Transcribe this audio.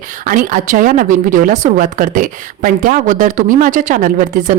आणि आजच्या या नवीन व्हिडिओला सुरुवात करते. पण त्या अगोदर तुम्ही माझ्या चॅनलवरती जर